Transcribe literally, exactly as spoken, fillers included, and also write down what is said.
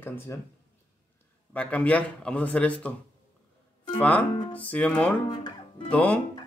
Canción va a cambiar. Vamos a hacer esto. Fa, si bemol, do.